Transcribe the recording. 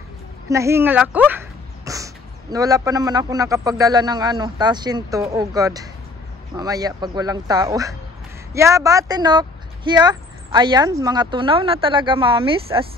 Nahingal ako. Wala pa naman ako nakapagdala ng ano, tasin to. Oh God. Mamaya pag walang tao. Yeah, batenok. Here. Ayan, mga tunaw na talaga, mamis. As